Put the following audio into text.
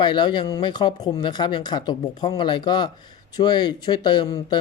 ไปแล้วยังไม่ครอบคลุมนะครับ ยังขาดตกบกพร่องอะไรก็ช่วยเติม